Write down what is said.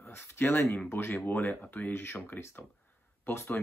Vtelením Božej vôle, a to je Ježišom Kristom. Postoj.